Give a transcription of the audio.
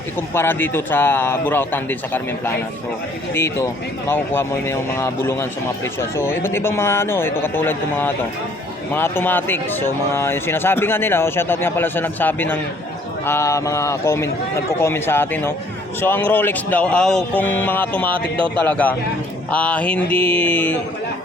Ikumpara dito sa Burautan din sa Carmen Planas. So dito makukuha mo yung mga bulungan sa mga presyo. So iba't ibang mga ano, ito katulad ng mga to, mga automatic. So mga yung sinasabi nga nila, oh, shoutout nga pala sa nagsabi ng mga comment, nagko-comment sa atin, no. So ang Rolex daw, kung mga automatic daw talaga, hindi.